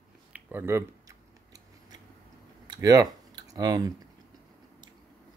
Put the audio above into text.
Fucking good. Yeah.